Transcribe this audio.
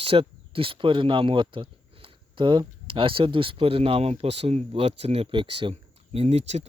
दुष्परिणाम होतात. तर अशा दुष्परिणामापासून वाचण्यापेक्षा मी निश्चित.